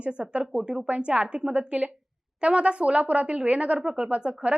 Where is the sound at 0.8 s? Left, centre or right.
Right.